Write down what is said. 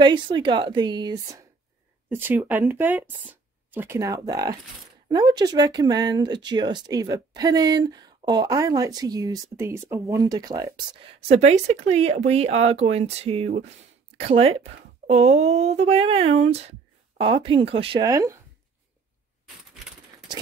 Basically got these, the two end bits flicking out there. And I would just recommend just either pinning, or I like to use these Wonderclips. So basically we are going to clip all the way around our pincushion to